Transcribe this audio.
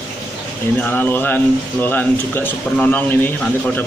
Ini ala lohan, lohan juga super nonong ini. Nanti kalau udah